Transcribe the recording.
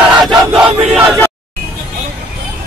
రాజ్యం దోపిడీ రాజ్యం.